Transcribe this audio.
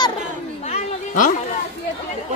¿Ah?